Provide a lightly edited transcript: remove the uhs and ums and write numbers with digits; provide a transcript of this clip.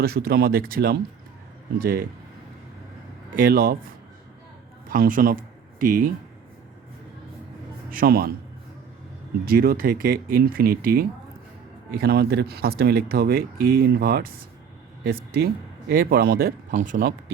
সূত্র আমরা দেখছিলাম যে L of function of t সমান জিরো থেকে ইনফিনিটি, এখানে আমাদের ফার্স্ট টাইমে লিখতে হবে ই inverse S T, এরপর আমাদের ফাংশন অফ টি।